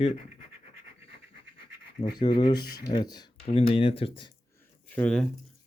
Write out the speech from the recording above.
Bakıyoruz. Evet. Bugün de yine tırt. Şöyle.